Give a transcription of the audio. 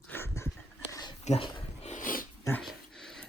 Gel. Gel.